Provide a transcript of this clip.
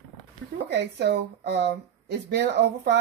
Okay, so it's been over 5